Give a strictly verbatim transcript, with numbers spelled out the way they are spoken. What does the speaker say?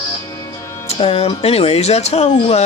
Um, anyways, that's how. Uh,